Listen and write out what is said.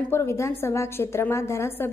વિધાનસભા ક્ષેત્રમાં ધારાસભ્ય.